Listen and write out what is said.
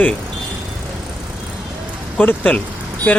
கொடுத்தல்.